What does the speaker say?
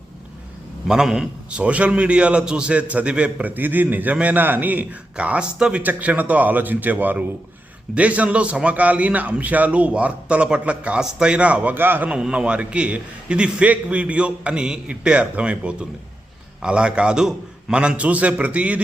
మనం సోషల్ మీడియాలో చూసే, చదివే ప్రతిదీ నిజమేనా అని కాస్త విచక్షణతో ఆలోచించేవారు, దేశంలో సమకాలీన అంశాలు, వార్తల పట్ల కాస్తైనా అవగాహన ఉన్నవారికి ఇది ఫేక్ వీడియో అని ఇట్టే అర్థమైపోతుంది. అలా కాదు, మనం చూసే ప్రతీది.